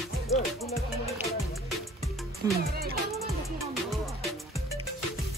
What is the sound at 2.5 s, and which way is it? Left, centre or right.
Music, right.